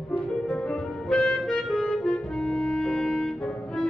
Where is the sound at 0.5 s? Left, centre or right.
Centre.